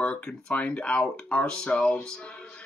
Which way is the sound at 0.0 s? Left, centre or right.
Left.